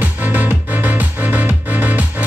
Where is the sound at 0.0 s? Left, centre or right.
Right.